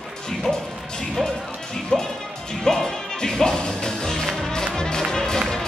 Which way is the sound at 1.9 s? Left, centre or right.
Left.